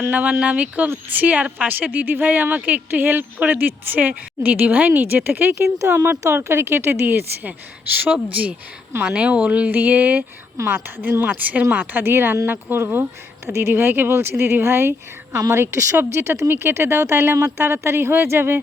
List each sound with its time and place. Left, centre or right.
0.1 s a woman's voice: right
9.0 s a woman's voice: centre; by 16.0 s right
16.0 s a woman's voice: right